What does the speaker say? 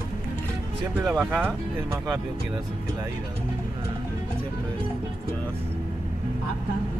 Siempre la bajada es más rápido que la ida. Siempre es más.